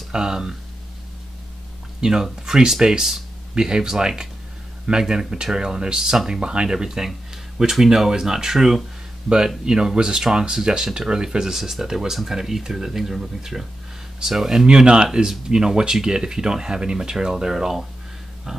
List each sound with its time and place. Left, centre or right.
0.1 s speech: centre
2.0 s speech: centre
18.5 s a sound: centre